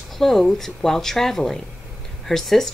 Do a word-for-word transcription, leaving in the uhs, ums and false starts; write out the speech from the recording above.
Clothes while traveling. Her sister.